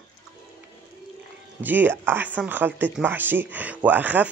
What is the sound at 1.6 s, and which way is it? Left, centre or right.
Speech, centre.